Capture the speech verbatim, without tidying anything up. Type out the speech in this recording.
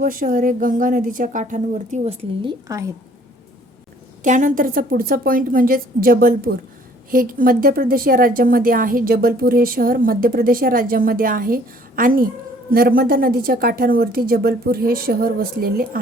शहरे गंगा नदीच्या काठांवरती वसलेली आहेत. त्यानंतरचा पुढचा पॉईंट म्हणजेच जबलपूर. हे मध्य प्रदेश या राज्यामध्ये आहे. जबलपूर हे शहर मध्य प्रदेश या राज्यामध्ये आहे आणि नर्मदा नदीच्या काठांवरती जबलपूर हे शहर वसलेले आहे.